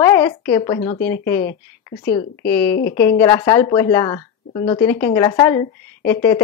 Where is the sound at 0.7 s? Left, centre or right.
Left.